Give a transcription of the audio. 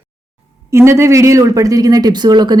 ഇന്നത്തെ വീഡിയോയിൽ ഉൾപ്പെടുത്തിയിരിക്കുന്ന ടിപ്സുകളൊക്കെ.